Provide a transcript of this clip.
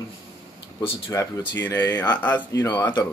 Wasn't too happy with TNA. I thought it